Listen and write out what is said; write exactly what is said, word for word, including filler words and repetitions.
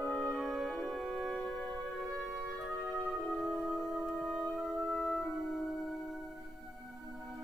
(no speech)